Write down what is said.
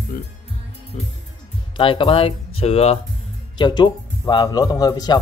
Đây các bác thấy sự treo chuốt và lỗ thông hơi phía sau.